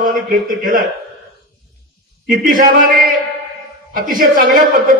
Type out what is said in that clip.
प्रयत्न केलाय. टीपी साहेबांनी अतिशय चांगल्या पद्धतीने.